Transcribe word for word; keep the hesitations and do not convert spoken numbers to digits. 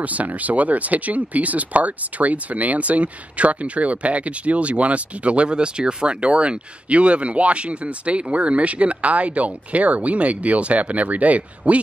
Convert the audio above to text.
Center. So whether it's hitching, pieces, parts, trades, financing, truck and trailer package deals, you want us to deliver this to your front door and you live in Washington State and we're in Michigan, I don't care. We make deals happen every day. We